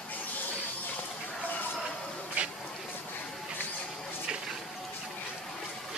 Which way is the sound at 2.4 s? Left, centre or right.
Right.